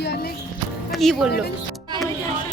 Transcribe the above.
কি বললো?